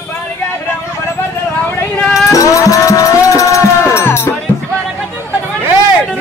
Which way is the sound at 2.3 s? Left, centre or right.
Left.